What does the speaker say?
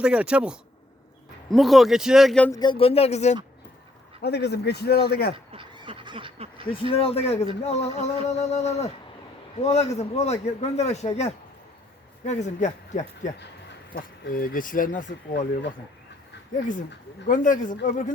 Da gel çabuk. Muko, geçileri gönder kızım. Hadi kızım, geçileri al da gel. Geçileri al da gel kızım. Al al al al al al al al. Kovala kızım, kovala. Gönder aşağı gel. Gel kızım, gel gel gel. Bak geçiler nasıl kovalıyor bakın. Gel kızım, gönder kızım. Öbür.